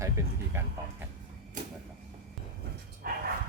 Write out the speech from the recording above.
ช้เป็นวิธีการต่อแผ่น นะครับ